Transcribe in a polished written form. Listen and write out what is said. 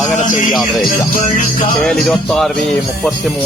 വാഹനത്തിൽ യാത്ര ചെയ്യാം. KL 26 B 33.